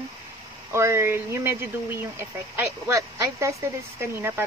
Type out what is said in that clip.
Or yung medyo dewy yung effect. I've tested this kanina para